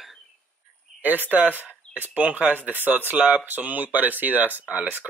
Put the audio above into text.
Estas esponjas de Suds Lab son muy parecidas a la.